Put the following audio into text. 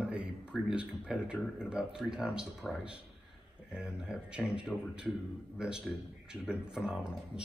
A previous competitor at about 3 times the price and have changed over to Vestd, which has been phenomenal.